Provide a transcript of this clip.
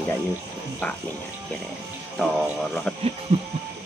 Jak nyupak ni kere. Torot.